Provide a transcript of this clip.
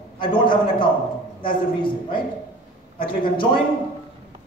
I don't have an account. That's the reason, right? I click on join.